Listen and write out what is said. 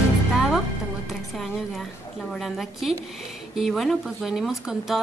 Estado. Tengo 13 años ya laborando aquí y bueno, pues venimos con toda.